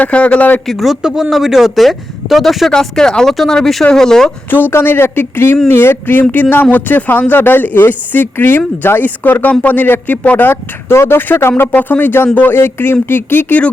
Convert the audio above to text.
দেখা গেল একটি গুরুত্বপূর্ণ ভিডিওতে। তো দর্শক, আজকের আলোচনার বিষয় হলো চুলকানির একটি ক্রিম নিয়ে। ক্রিমটির নাম হচ্ছে ফানজাডাইল HC cream, যা স্কয়ার কোম্পানির একটি প্রোডাক্ট। তো দর্শক, আমরা প্রথমেই জানবো এই ক্রিমটি কি কি।